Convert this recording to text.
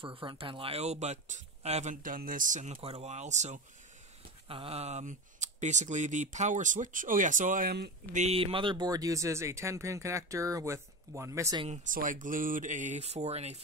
for FrontPanel IO, but I haven't done this in quite a while, so basically the power switch. Oh yeah, so the motherboard uses a 10-pin connector with one missing, so I glued a 4 and a